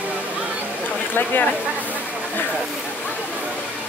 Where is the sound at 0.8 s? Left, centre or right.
Left.